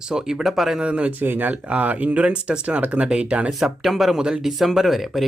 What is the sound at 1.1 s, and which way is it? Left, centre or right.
Speech, right.